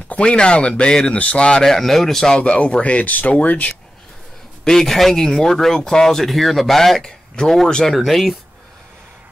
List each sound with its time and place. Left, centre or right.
0.1 s speech: centre
4.6 s speech: centre